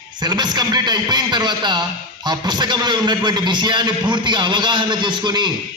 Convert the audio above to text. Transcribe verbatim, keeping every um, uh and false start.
Syllabus complete అయిపోయిన తర్వాత ఆ పుస్తకంలో ఉన్నటువంటి విషయాన్ని పూర్తిగా అవగాహన చేసుకొని.